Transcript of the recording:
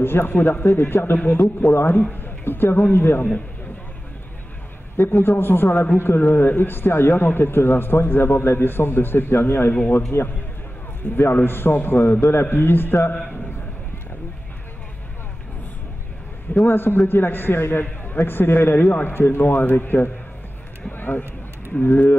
Gerfo d'Artel et Pierre de Bondo pour le rallye Pic-Avant Nivernais. Les concurrents sont sur la boucle extérieure. Dans quelques instants, ils abordent la descente de cette dernière et vont revenir vers le centre de la piste. Et on a semble-t-il accéléré l'allure actuellement avec le